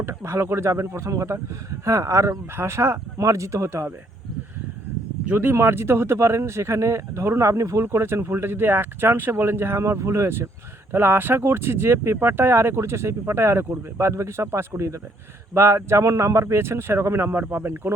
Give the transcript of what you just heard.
ভালো করে যাবেন প্রথম কথা। হ্যাঁ, আর ভাষা মার্জিত হতে হবে। যদি মার্জিত হতে পারেন, সেখানে ধরুন আপনি ভুল করেছেন, ভুলটা যদি এক চান্সে বলেন যে হ্যাঁ আমার ভুল হয়েছে, তাহলে আশা করছি যে পেপারটাই আরে করেছে সেই পেপারটাই আরে করবে, বাদ বাকি সব পাস করিয়ে দেবে, বা যেমন নাম্বার পেয়েছেন সেরকমই নাম্বার পাবেন, কোনো।